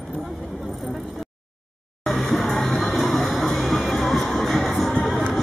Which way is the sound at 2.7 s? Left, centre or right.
Centre.